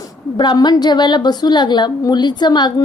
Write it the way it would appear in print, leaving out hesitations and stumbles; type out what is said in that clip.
ब्राह्मण जेवायला बसू लागला. मुलीचं मागणं.